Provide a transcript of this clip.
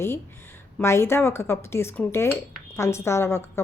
మైదా 1 cup తీసుకుంటే పంచదార 1 cup.